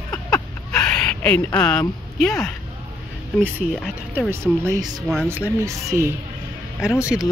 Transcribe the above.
And yeah, let me see. I thought there were some lace ones. Let me see. I don't see the